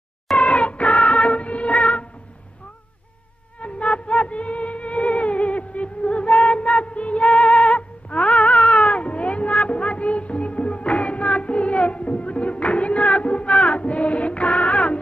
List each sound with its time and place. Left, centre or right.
0.4 s music: left
3.5 s music: left